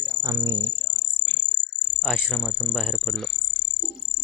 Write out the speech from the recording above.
आम्ही आश्रमातून बाहेर पडलो.